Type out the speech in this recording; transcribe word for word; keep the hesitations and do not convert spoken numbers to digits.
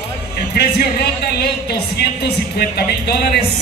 El precio ronda los doscientos cincuenta mil dólares.